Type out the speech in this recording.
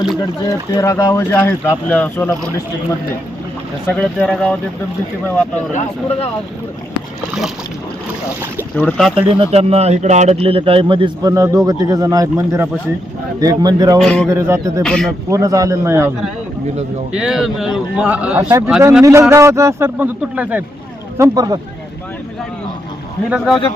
पलीकडचे 13 गावं जे आहेत आपल्या सोलापूर डिस्ट्रिक्टमधले, त्या सगळ्या 13 गावात एकदम भीतीमय वातावरण आहे सर. तेवढं तातडीनं त्यांना इकडे अडकलेले काही मध्येच पण दोघं तिघ जण आहेत मंदिरापाशी, ते एक मंदिरावर वगैरे जाते ते, पण कोणच आलेलं नाही अजून. साहेब, तिथं निलज गावाचा सरपंच तुटलाय साहेब, संपर्क निलज गावच्या.